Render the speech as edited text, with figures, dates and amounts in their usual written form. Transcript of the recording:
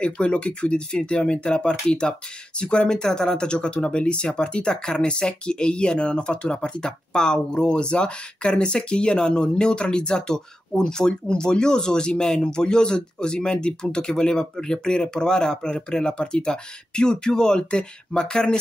È quello che chiude definitivamente la partita. Sicuramente l'Atalanta ha giocato una bellissima partita, Carnesecchi e Ian hanno fatto una partita paurosa, Carnesecchi e Ian hanno neutralizzato un voglioso Osimhen, di punto che voleva riaprire, provare a riaprire la partita più e più volte, ma